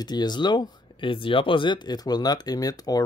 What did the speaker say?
is low, it's the opposite, it will not emit or